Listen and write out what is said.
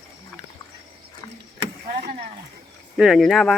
นู่นน่ะอยู่หน้าบ้าน